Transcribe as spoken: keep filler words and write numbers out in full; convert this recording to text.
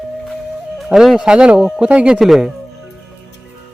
আরে সাজানো, কোথায় গিয়েছিলে?